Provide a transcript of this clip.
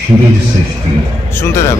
শিবের সৃষ্টি। শুনতে থাকুন।